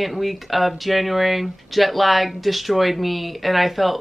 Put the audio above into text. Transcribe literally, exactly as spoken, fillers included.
Week of January, jet lag destroyed me and I felt